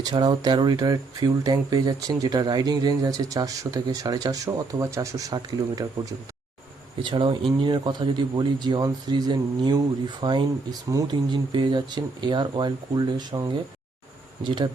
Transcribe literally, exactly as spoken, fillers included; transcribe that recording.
এছাড়াও তেরো লিটারের ফিউল ট্যাঙ্ক পেয়ে যাচ্ছেন, যেটা রাইডিং রেঞ্জ আছে চারশো থেকে সাড়ে চারশো অথবা চারশো ষাট কিলোমিটার পর্যন্ত। এছাড়াও ইঞ্জিনের কথা যদি বলি, জি ওয়ান সিরিজের new refine smooth engine পেয়ে যাচ্ছেন এয়ার অয়েল কুল্ডের সঙ্গে, যেটা।